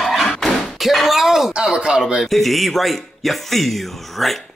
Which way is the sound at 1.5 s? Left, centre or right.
Centre.